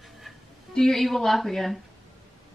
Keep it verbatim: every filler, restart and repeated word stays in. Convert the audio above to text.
Do your evil laugh again.